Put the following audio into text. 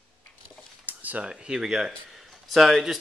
So here we go. So just